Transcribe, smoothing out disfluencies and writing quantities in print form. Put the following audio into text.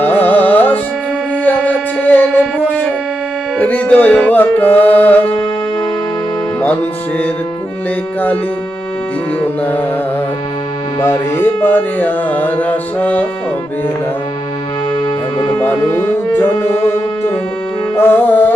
জুড়িয়া গেছেন বসে হৃদয় আকাশ। মানুষের কুলে কালি দিও না, বারে বারে আর আশা হবে না। এমন মানুষ জনম তো।